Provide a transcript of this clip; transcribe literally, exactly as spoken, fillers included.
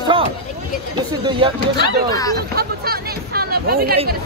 Talk. This is the, this is the. Couple talk next time, though. We gotta go.